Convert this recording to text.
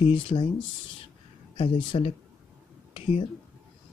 These lines as I select here.